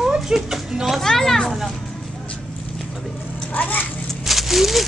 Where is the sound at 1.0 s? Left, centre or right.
Centre.